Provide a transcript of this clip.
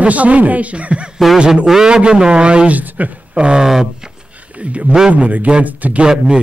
Seen it. There is an organized movement against to get me.